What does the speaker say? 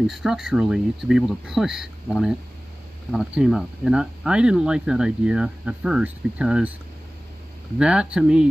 Structurally to be able to push on it came up. And I didn't like that idea at first because that to me